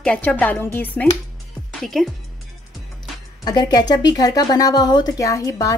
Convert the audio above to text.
Ketchup डालूंगी इसमें, ठीक है। अगर केचप भी घर का बना हुआ हो तो क्या ही बात।